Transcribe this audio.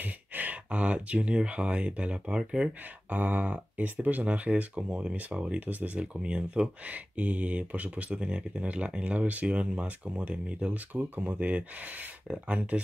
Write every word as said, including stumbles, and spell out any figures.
A Junior High Bella Parker. Uh, este personaje es como de mis favoritos desde el comienzo y por supuesto tenía que tenerla en la versión más como de middle school, como de eh, antes.